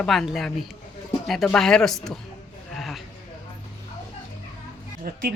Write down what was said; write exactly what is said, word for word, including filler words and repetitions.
बांधले आम्ही, नाही तर बाहेर असतो. हा. ती.